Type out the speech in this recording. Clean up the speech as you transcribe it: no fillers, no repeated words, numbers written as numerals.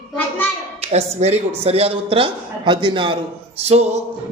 16. Yes, very good. ಸರಿಯಾದ ಉತ್ತರ 16. So.